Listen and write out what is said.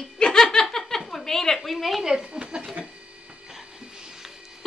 We made it. We made it.